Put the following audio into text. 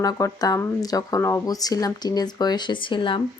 করতাম যখন অবুঝ ছিলাম, টিনেজ বয়সে ছিলাম।